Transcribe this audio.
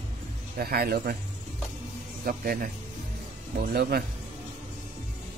Đây, hai lớp này, góc trên này, bốn lớp này.